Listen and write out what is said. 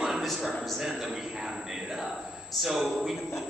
Want to misrepresent that we haven't made it up. So we